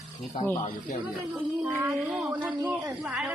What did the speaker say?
มีตังเปล่าอยู่แก้วเดียว สาธุนะนี่